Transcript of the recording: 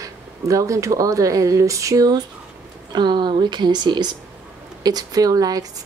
Welcome to order and the shoes. We can see it feel like.